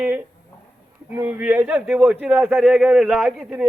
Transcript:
నువ్వు ఏజెంతి వచ్చినా సరే కానీ లాగి తిని.